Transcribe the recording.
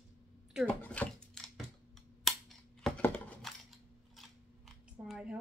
3. Right,